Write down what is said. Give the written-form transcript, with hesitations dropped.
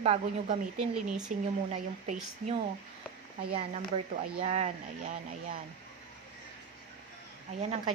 Bago nyo gamitin, linisin nyo muna yung face nyo. Ayan, number 2. Ayan, ayan, ayan. Ayan ang